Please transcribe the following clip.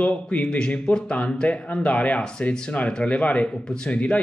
Qui invece è importante andare a selezionare tra le varie opzioni di layout.